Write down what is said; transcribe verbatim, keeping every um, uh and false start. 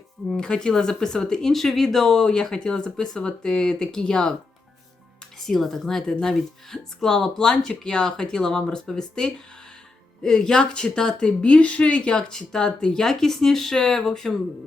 М, Хотіла записувати інше відео, я хотіла записувати такі, я сіла, так, знаєте, навіть склала планчик, я хотіла вам розповісти, е, як читати більше, як читати якісніше. В общем,